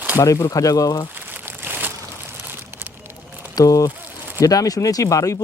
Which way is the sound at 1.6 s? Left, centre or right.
Right.